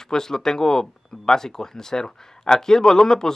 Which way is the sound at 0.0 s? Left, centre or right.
Centre.